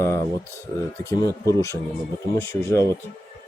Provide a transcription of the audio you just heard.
От такими от порушеннями, бо тому що вже от.